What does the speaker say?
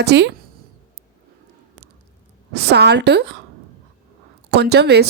Salt కొంచెం.